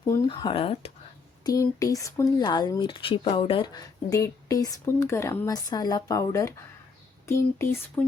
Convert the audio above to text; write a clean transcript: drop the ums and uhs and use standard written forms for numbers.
हळद, 3 टीस्पून लाल मिरची पावडर, 1.5 टीस्पून गरम मसाला पावडर, 3 टीस्पून.